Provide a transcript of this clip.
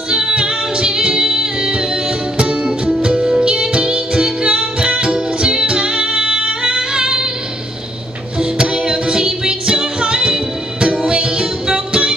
Around you. You need to come back to her. I hope she breaks your heart the way you broke my.